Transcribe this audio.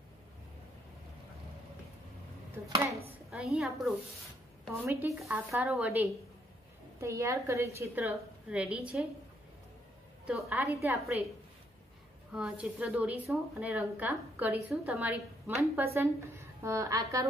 તો ફ્રેન્ડ્સ, અહીં આપણું ભૌમિતિક આકારો વડે તૈયાર કરેલ ચિત્ર રેડી છે. તો આ રીતે આપણે ચિત્ર દોરીશું અને રંગકામ કરીશું. તમારી મનપસંદ આકારો.